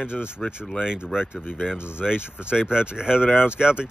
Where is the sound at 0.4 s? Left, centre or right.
Left.